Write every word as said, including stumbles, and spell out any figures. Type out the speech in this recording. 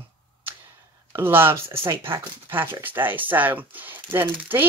Loves Saint Patrick's Day. So then these.